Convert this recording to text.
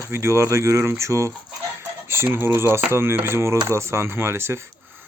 Videolarda görüyorum, çoğu kişinin horozu hastalanıyor. Bizim horoz da hastalandı maalesef.